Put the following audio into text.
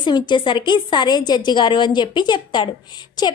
ఇచ్చేసరికి సరే జడ్జి గారు అని చెప్పి చెప్తాడు.